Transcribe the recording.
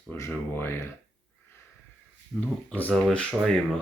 Споживає. Ну, залишаємо.